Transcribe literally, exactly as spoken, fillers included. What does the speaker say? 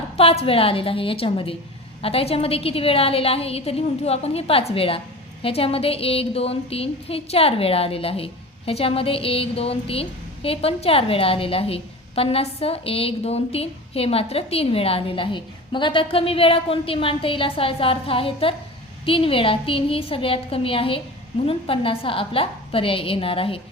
पाच वेळा आलेला आहे याच्यामध्ये. आता याच्यामध्ये किती वेळा आलेला आहे इथं लिहून ठेवू आपण हे पाच वेळा. ह्याच्यामध्ये एक दोन तीन हे चार वेळा आलेला आहे. ह्याच्यामध्ये एक दोन तीन हे पण चार वेळा आलेलं आहे. पन्नासचं एक दोन तीन हे मात्र तीन वेळा आलेलं आहे. मग आता कमी वेळा कोणती मांडता येईल असा याचा अर्थ आहे तर तीन वेळा, तीन ही सगळ्यात कमी आहे म्हणून पन्नास हा आपला पर्याय येणार आहे.